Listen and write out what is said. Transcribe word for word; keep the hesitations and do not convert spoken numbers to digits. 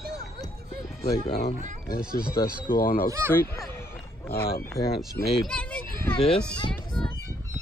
Playground. This is the school on Oak Street. Uh, parents made this.